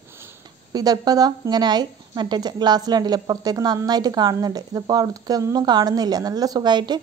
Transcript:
അപ്പോൾ ഇതിപ്പോൾ ഇതാ ഇങ്ങനെയായി. മറ്റേ ഗ്ലാസ്സിൽ കണ്ടില്ലേ, പുറത്തേക്ക് നന്നായിട്ട് കാണുന്നുണ്ട്. ഇതിപ്പോൾ അവിടേക്ക് ഒന്നും കാണുന്നില്ല, നല്ല സുഖമായിട്ട്.